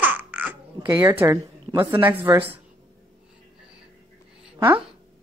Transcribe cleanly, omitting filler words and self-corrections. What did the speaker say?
Okay, your turn. What's the next verse? Huh?